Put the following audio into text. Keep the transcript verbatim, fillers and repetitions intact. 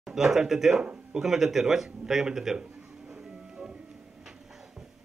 ¿Dónde está el tetero? Búscame el tetero, ¿ves? Tráigame el tetero.